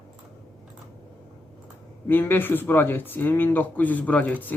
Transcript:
1500 bura getsin, 1900 bura getsin.